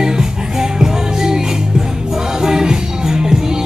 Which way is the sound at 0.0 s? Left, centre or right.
Centre.